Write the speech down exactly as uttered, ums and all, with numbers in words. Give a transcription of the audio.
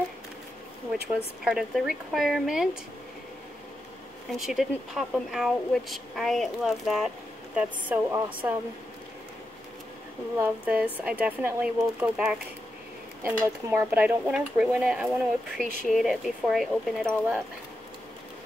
Which was part of the requirement. And she didn't pop them out, which I love that. That's so awesome. Love this. I definitely will go back and look more, but I don't want to ruin it. I want to appreciate it before I open it all up.